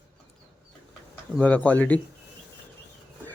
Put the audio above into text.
बघा क्वालिटी.